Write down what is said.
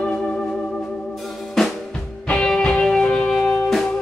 (no speech)